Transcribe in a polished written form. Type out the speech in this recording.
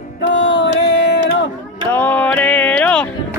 Torero. Torero.